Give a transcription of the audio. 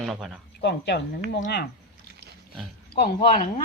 เนาะพ่อเนาะ กล้องเจ้านั้นบ่งาม เออ กล้องพ่อน่ะง